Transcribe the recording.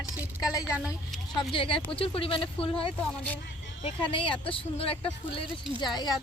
শীতকালে জানোই সব জায়গায় প্রচুর পরিমাণে ফুল হয়, তো আমাদের এখানেই এত সুন্দর একটা ফুলের জায়গা।